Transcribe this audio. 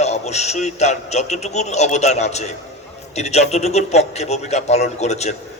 অবশ্যই তার যতটুকুন অবদান আছে, তিনি যতটুকুন পক্ষে ভূমিকা পালন করেছেন।